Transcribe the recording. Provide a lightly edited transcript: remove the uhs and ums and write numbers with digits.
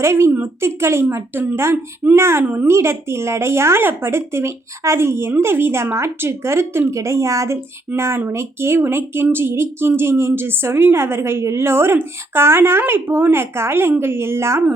உறவின் முத்துக்களை மட்டும்தான் நான் உன்னிடத்தில் அடையாளப்படுத்துவேன். அதில் எந்தவித மாற்று கருத்தும் கிடையாது. நான் உனக்கே உனக்கென்று இருக்கின்றேன் என்று சொன்னவர்கள் எல்லோரும் காணாமல் போன காலங்கள் எல்லாம்.